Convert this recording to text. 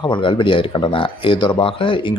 தகவல்கள் வெளியாகிருக்கின்றன. இது தொடர்பாக.